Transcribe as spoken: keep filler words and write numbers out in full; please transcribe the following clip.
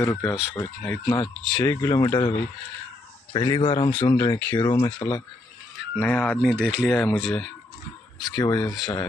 रुपया उसको इतना इतना छः किलोमीटर है भाई। पहली बार हम सुन रहे हैं खीरों में, साला नया आदमी देख लिया है मुझे, उसकी वजह से शायद।